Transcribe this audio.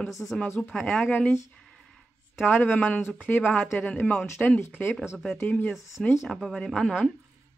Und das ist immer super ärgerlich. Gerade wenn man dann so Kleber hat, der dann immer und ständig klebt. Also bei dem hier ist es nicht, aber bei dem anderen.